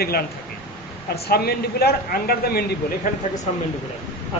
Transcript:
Gland থাকে। আর submandibular under the mandible, এখানে থাকে সাবমেন্ডিবুলার। আর